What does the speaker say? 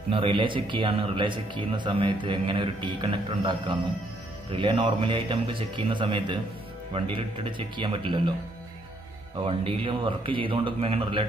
പിന്നെ relay check ചെയ്യാണ്. Relay check ചെയ്യുന്ന സമയത്ത് എങ്ങനെ ഒരു ടീ കണക്ടർ ഉണ്ടാക്കാമെന്നും, റിലേ നോർമലി ആയിട്ട് നമുക്ക് ചെക്ക് ചെയ്യുന്ന സമയത്ത് വണ്ടിയിൽ ഇട്ടിട്ട് ചെക്ക് ചെയ്യാൻ പറ്റില്ലല്ലോ. അപ്പോൾ വണ്ടിയിൽ വർക്ക് ചെയ്തുകൊണ്ടിരിക്കുമ്പോൾ എങ്ങനെ റിലേ